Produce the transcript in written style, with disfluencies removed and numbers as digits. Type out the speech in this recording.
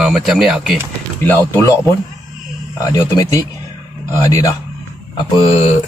Macam ni. Okey. Bila auto lock pun dia automatik, dia dah apa.